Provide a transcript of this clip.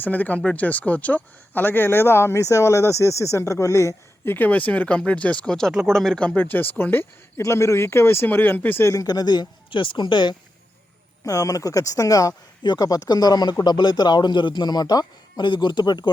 అనేది కంప్లీట్ చేసుకోవచ్చు. అలాగే లేదా మీ సేవ లేదా సిఎస్సి సెంటర్కి వెళ్ళి ఈకేవైసీ మీరు కంప్లీట్ చేసుకోవచ్చు. అట్లా కూడా మీరు కంప్లీట్ చేసుకోండి. ఇట్లా మీరు ఈకేవైసీ మరియు ఎన్పిసిఐ లింక్ అనేది చేసుకుంటే మనకు ఖచ్చితంగా ఈ యొక్క పథకం ద్వారా మనకు డబ్బులు అయితే రావడం జరుగుతుందన్నమాట. మరి ఇది గుర్తుపెట్టుకోండి.